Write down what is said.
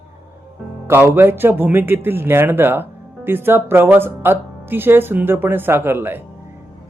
काव्याच्या भूमिकेतील ज्ञानदा तिचा प्रवास अतिशय सुंदरपणे साकारलाय.